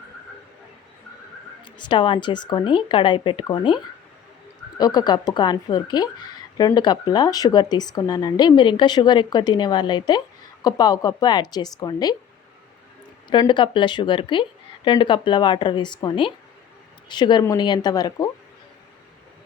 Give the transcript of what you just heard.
Stove on చేసుకొని కడాయి పెట్టుకొని ఒక కప్పు కార్న్ఫ్లోర్కి 2 కప్పుల షుగర్ తీసుకున్నానండి. మీరు ఇంకా షుగర్ ఎక్కువ తినే వాళ్ళైతే ఒక పావు కప్పు యాడ్ చేసుకోండి. 2 కప్పుల షుగర్కి 2 కప్పుల వాటర్ వేసుకొని షుగర్ మునిగేంత వరకు.